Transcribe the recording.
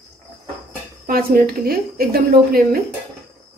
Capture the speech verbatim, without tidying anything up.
पाँच मिनट के लिए एकदम लो फ्लेम में।